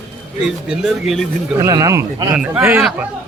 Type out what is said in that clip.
ಎಲ್ಲರಿಗೂ ಹೇಳಿದ್ದೀನಿ. ಅಲ್ಲ, ನಾನು ಏ ಇರಪ್ಪ.